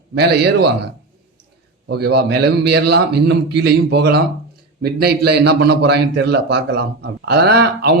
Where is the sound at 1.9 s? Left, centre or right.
Right.